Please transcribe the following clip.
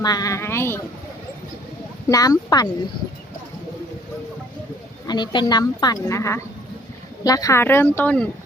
ไม้ น้ำปั่น อันนี้เป็นน้ำปั่นนะคะ ราคาเริ่มต้น